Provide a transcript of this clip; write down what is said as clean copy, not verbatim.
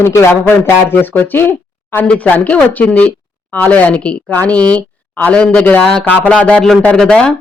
వేపపొడిని తయారు చేసుకొచ్చి అందించడానికి వచ్చింది ఆలయానికి. కానీ ఆలయం దగ్గర కాపలాదారులు ఉంటారు కదా.